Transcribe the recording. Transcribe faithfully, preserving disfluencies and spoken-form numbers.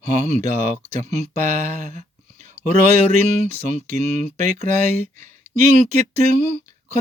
หอมดอกจำปา โรยรินส่งกลิ่นไปไกล ยิ่งคิดถึง